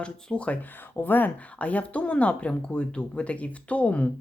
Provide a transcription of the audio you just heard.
Кажуть: "Слухай, Овен, а я в тому напрямку йду". Ви такі: "В тому".